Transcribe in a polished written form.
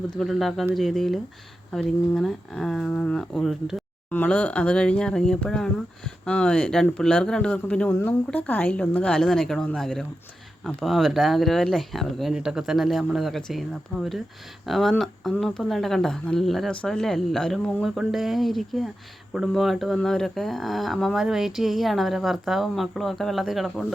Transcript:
ബുദ്ധിമുട്ടുണ്ടാക്കാത്ത രീതിയിൽ അവരിങ്ങനെ ഉണ്ട്. നമ്മൾ അത് കഴിഞ്ഞ് ഇറങ്ങിയപ്പോഴാണ് രണ്ട് പിള്ളേർക്ക് രണ്ട് പേർക്കും പിന്നെ ഒന്നും കൂടെ കായലിലൊന്ന് കാല് നനയ്ക്കണമെന്ന് ആഗ്രഹം. അപ്പോൾ അവരുടെ ആഗ്രഹമല്ലേ, അവർക്ക് വേണ്ടിയിട്ടൊക്കെ തന്നെയല്ലേ നമ്മളിതൊക്കെ ചെയ്യുന്നത്. അപ്പോൾ അവർ വന്നപ്പം വേണ്ട കണ്ടോ, നല്ല രസമല്ലേ, എല്ലാവരും മുങ്ങിക്കൊണ്ടേ ഇരിക്കുക. കുടുംബമായിട്ട് വന്നവരൊക്കെ അമ്മമാർ വെയിറ്റ് ചെയ്യുകയാണ്, അവരെ ഭർത്താവും മക്കളും ഒക്കെ വെള്ളത്തിൽ കിടപ്പുണ്ട്.